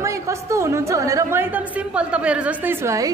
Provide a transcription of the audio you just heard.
कस्तो हुनुहुन्छ भनेर म एकदम सिम्पल तपाईँहरू जस्तै छु है।